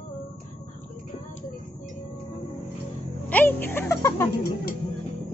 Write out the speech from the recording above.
Ay!